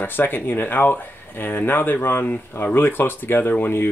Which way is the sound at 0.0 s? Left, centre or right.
Left.